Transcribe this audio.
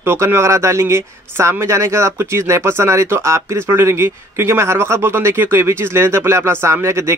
Token वगैरह डालेंगे। सामने जाने के बाद आपको चीज़ नहीं पसंद आ रही तो आपकी रिस्पॉन्सिबिलिटी रहेंगी, क्योंकि मैं हर वक्त बोलता हूँ देखिए कोई भी चीज़ लेने से पहले अपना सामने आके देख।